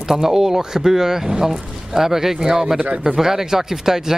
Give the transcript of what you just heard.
Dan de oorlog gebeuren, dan hebben we rekening gehouden met de bevrijdingsactiviteiten.